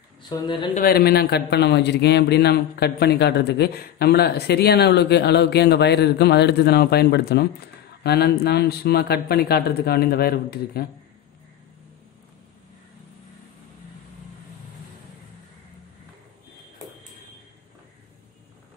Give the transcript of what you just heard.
So இந்த ரெண்டு வயருமே நான் கட் பண்ணாமல் வச்சுருக்கேன். எப்படின்னா கட் பண்ணி காட்டுறதுக்கு நம்மளை சரியான அளவுக்கு அங்கே வயர் இருக்கும், அதை எடுத்து நம்ம பயன்படுத்தணும். ஆனால் நான் சும்மா கட் பண்ணி காட்டுறதுக்காக இந்த வயரை விட்டுருக்கேன்.